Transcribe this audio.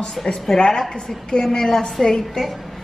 Esperar a que se queme el aceite.